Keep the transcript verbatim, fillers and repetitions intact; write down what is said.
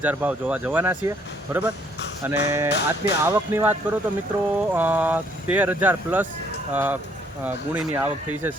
બજાર ભાવ જોવા જવાના છીએ, બરાબર? અને આજની આવકની વાત કરું તો મિત્રો, તેર હજાર પ્લસ ગુણીની આવક થઈ છે.